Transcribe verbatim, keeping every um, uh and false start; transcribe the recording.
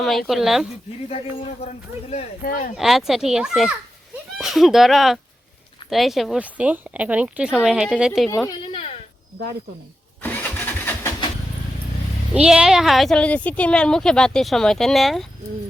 সময় করলাম। আচ্ছা ঠিক আছে, ধরো তো এসে পড়ছি, এখন একটু সময় হাইটে যাইতে হইব। গাড়ি তো নেই। ইয়ে হয় চলো যে স্মৃতি মার মুখে বাতের সময়, তাই না?